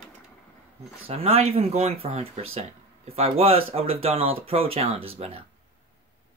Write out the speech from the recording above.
So I'm not even going for 100%. If I was, I would have done all the pro challenges by now.